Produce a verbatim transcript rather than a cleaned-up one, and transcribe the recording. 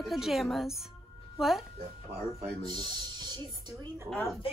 Pajamas. What? Yeah, She's doing a